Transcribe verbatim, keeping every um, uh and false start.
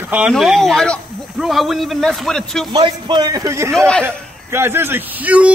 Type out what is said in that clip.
No, I don't, bro. I wouldn't even mess with a two. Mike put no. I, Guys, there's a huge.